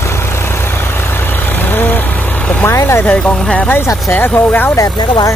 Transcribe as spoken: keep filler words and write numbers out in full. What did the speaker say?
Cục máy này thì còn thấy sạch sẽ khô ráo đẹp nha các bạn.